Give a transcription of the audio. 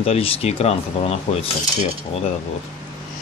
Металлический экран, который находится сверху, вот этот вот.